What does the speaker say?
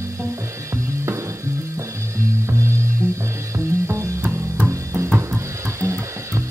(no speech)